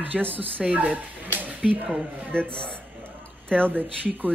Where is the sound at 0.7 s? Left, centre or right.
Right.